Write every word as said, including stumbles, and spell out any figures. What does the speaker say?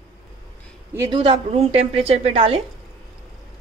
ये दूध आप रूम टेम्परेचर पे डालें।